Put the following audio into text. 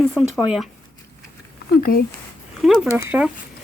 Są twoje. Okej. No proszę.